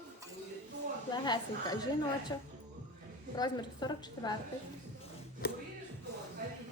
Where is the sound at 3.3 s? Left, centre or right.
Centre.